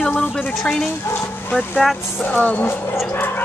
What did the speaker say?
A little bit of training, but that's